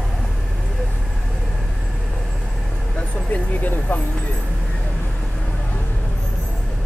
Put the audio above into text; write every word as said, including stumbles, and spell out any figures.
咱顺便去给你放音乐。